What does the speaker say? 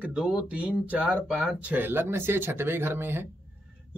2 3 4 5 6 लग्न से छठवें घर में है।